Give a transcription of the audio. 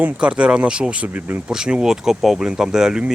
Картера знайшов собі, блін, поршневу откопав, блін, там де алюміній.